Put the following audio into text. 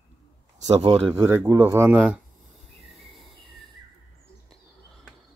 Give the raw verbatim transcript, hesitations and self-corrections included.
Zawory wyregulowane.